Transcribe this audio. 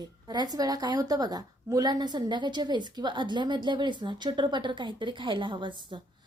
बऱ्याच वेळा काय होतं बघा, मुलांना संध्याकाळच्या वेळेस किंवा अदल्यामधल्या वेळेस ना चटरपटर काहीतरी खायला हवं असतं.